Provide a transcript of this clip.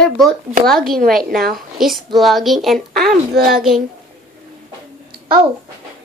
We're both vlogging right now. He's vlogging and I'm vlogging. Oh.